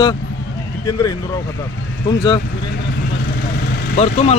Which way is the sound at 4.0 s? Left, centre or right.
Left.